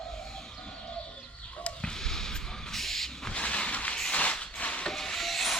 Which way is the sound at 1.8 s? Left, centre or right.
Centre.